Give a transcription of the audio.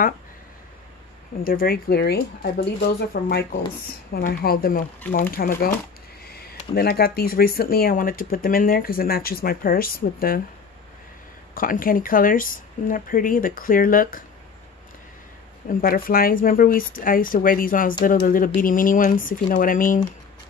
And they're very glittery. I believe those are from Michael's when I hauled them a long time ago. And then I got these recently. I wanted to put them in there because it matches my purse with the cotton candy colors. Isn't that pretty? The clear look. And butterflies. Remember I used to wear these when I was little, the little bitty mini ones, if you know what I mean.